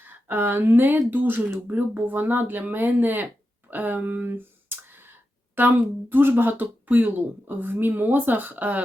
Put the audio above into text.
Не дуже люблю, бо вона для мене. Там дуже багато пилу в мімозах.